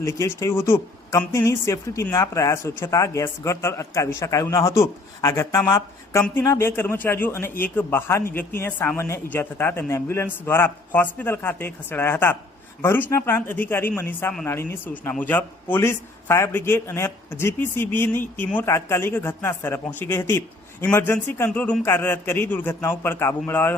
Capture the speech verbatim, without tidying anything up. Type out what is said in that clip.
Leakage થયું હતું. કંપનીની સેફ્ટી ટીમના પ્રયાસો છતાં ગેસ ગળતર અટકાવી શકાયું ન હતું. આ ઘટનામાં કંપનીના બે કર્મચારીઓ અને એક બહારની વ્યક્તિને સામાન્ય ઈજા થતા તેમને એમ્બ્યુલન્સ દ્વારા હોસ્પિટલ ખાતે ખસેડાયા હતા. ભરૂચના પ્રાંત અધિકારી મનીષા મનાણીની સૂચના મુજબ police, fire brigade અને જીપીસીબીની ટીમો તાત્કાલિક ઘટના સ્થળે પહોંચી ગઈ હતી. Emergency control room કાર્યરત કરી દુર્ઘટના ઉપર કાબુ મેળવાયો.